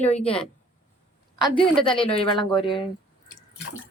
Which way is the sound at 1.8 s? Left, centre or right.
Centre.